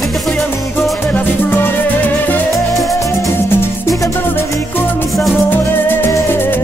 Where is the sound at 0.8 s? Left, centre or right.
Left.